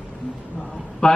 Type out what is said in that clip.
Bye.